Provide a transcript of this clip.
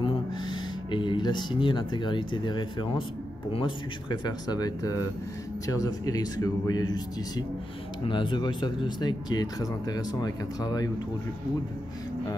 Et il a signé l'intégralité des références. Pour moi, celui que je préfère, ça va être Tears of Iris, que vous voyez juste ici. On a The Voice of the Snake qui est très intéressant avec un travail autour du oud.